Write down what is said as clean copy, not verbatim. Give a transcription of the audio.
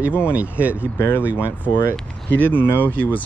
Even when he hit, he barely went for it. He didn't know he was